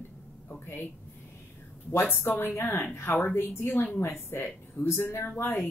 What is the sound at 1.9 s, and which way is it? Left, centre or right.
A woman's voice, left.